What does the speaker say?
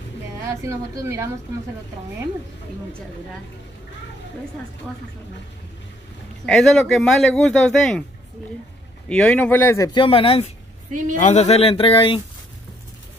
¿Verdad? Así nosotros miramos cómo se lo traemos. Y muchas gracias. Pues esas cosas son las que... Eso es lo que más le gusta a usted. Sí. Y hoy no fue la excepción, ¿va, Nancy? Sí, mira. Vamos a hacer la entrega ahí.